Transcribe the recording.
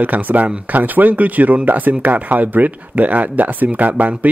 ខាងស្ដាំខាងឆ្វេងគឺជារន្ធដាក់ SIM card hybrid ដែលអាចដាក់ SIM card បាន